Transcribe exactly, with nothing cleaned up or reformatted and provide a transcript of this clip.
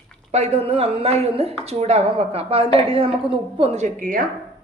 അപ്പോൾ ഇതൊന്ന് നന്നായി ഒന്ന് ചൂടാവാൻ വെക്കാം. അപ്പോൾ അതിന്റെ ഇടയിൽ നമുക്കൊന്ന് ഉപ്പൊന്ന് ചെക്ക് ചെയ്യാം.